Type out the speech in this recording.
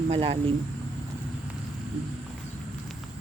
Malalim.